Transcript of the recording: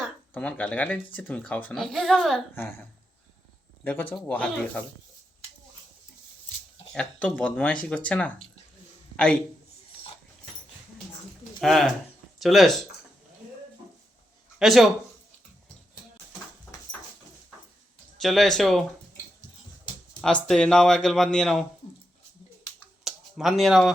তোমার গালে গালে দিচ্ছে, তুমি খাও শোনা। হ্যাঁ হ্যাঁ, দেখেছো, ও হাত দিয়ে খাবে। এত বদমাইশি করছে না। আই, হ্যাঁ চলে এসো, এসো, চলে এসো, আস্তে নাও, এক ভাত নিয়ে নাও, ভাত নিয়ে নাও।